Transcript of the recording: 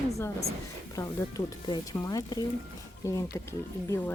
Зараз, правда, тут 5 метрів. І він такий.